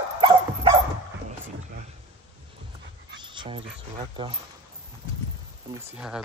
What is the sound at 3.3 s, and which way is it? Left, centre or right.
Speech, centre.